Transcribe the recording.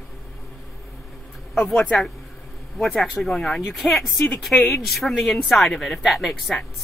of what's actually going on. You can't see the cage from the inside of it, if that makes sense.